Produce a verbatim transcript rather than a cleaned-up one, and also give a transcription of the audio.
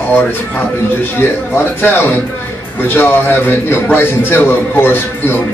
Artists popping just yet. A lot of talent, but y'all haven't, you know, Bryson Tiller, of course, you know,